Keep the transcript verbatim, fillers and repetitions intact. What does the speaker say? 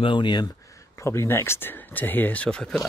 Anemonium probably next to here. So if I put that